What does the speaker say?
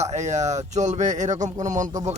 চলবে এরকম কোনো মন্তব্য।